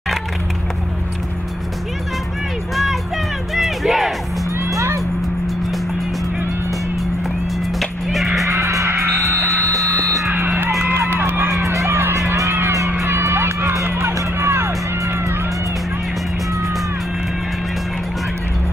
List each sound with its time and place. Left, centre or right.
2.7 s music: centre
4.7 s music: right
7.8 s music: centre
8.5 s music: right
9.3 s music: right